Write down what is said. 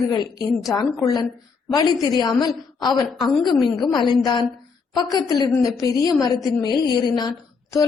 என்றான் குள்ளன். வழி தெரியாமல் அவன் அங்கும் இங்கும் அலைந்தான். பக்கத்தில் இருந்த பெரிய மரத்தின் மேல் ஏறினான்.